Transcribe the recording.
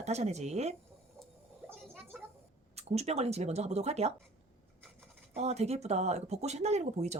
나타샤네 집. 공주병 걸린 집에 먼저 가보도록 할게요. 아, 되게 예쁘다. 이거 벚꽃이 흩날리는 거 보이죠?